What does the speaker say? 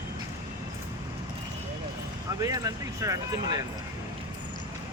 అవి వేయాలంటే ఇటు సైడ్ అడ్డు వేయాలి.